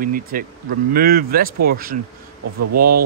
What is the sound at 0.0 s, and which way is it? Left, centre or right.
Speech, right.